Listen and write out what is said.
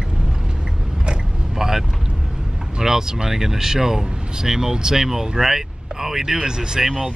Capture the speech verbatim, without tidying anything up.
But what else am I gonna show? Same old, same old, right? All we do is the same old,